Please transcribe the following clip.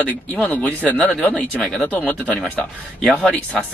今のご時世ならではの一枚かなと思って撮りました。やはりさす